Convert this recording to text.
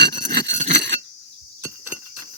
(no speech)